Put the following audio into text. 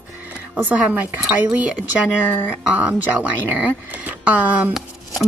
I also have my Kylie Jenner gel liner.